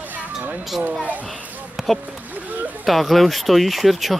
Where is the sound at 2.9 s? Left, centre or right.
Centre.